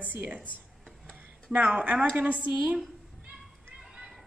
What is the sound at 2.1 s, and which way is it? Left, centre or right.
Speech, right.